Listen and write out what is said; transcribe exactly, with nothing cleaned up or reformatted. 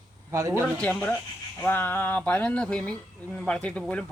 അപ്പോൾ അതിന്റെ brooder chamber പതിനൊന്ന് ഫീമി വളർത്തിയിട്ട് പോലും.